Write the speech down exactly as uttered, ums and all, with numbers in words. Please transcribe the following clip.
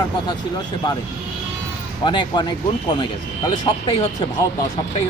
কথা ছিল সে বাড়েনি, অনেক অনেক গুণ কমে গেছে। তাহলে সবটাই হচ্ছে ভাওতা, সবটাই।